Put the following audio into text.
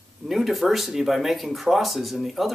New diversity by making crosses in the other